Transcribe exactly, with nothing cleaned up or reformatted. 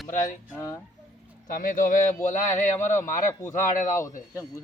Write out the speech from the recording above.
અમરાજી. હા. તમે તો હવે બોલાય છે, અમારે મારે કુથા આડે આવું છે. કેમ?